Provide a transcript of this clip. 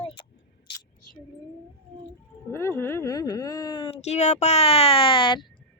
হুম হুম হুম হুম, কি ব্যাপার?